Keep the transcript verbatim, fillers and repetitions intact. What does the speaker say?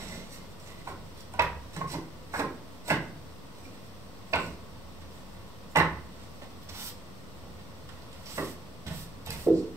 (no speech)